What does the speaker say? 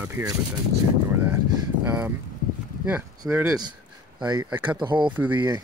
Up here, but then just ignore that. Yeah, so there it is. I cut the hole through the